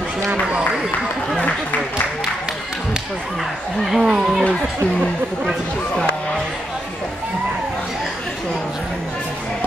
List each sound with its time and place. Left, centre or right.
0.3 s speech: right
3.8 s speech: centre